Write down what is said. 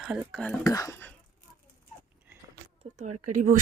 হালকা হালকা। তো তরকারি।